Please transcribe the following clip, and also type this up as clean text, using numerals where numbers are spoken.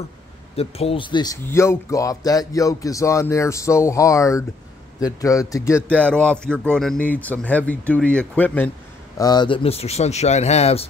that pulls this yoke off. That yoke is on there so hard that to get that off, you're going to need some heavy-duty equipment that Mr. Sunshine has.